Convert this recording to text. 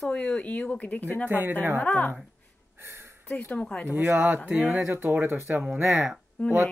そういういい動きできてなかったなら、ぜひとも変えてほしかったね。いやーっていうね、ちょっと俺としてはもうね、終わっ